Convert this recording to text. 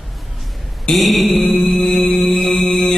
إن.